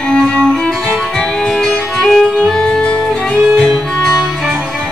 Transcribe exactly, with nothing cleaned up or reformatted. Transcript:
(no speech)